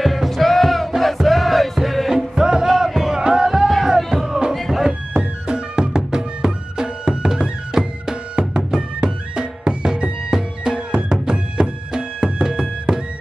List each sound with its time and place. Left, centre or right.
0.0 s music: centre
2.0 s music: centre
4.6 s a sound: centre
5.1 s music: right